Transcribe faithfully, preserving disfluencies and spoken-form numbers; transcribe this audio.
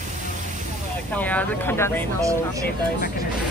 Yeah, the condensed milk.